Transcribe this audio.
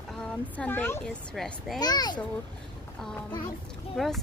Sunday is rest day, so Ross.